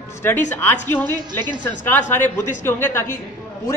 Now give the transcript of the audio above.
Studies आज की होंगी, लेकिन संस्कार सारे बुद्धिस्ट के होंगे, ताकि पूरे।